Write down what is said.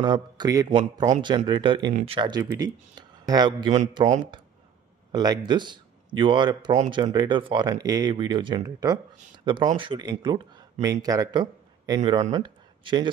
Gonna create one prompt generator in ChatGPT. I have given prompt like this. You are a prompt generator for an AI video generator. The prompt should include main character, environment, changes.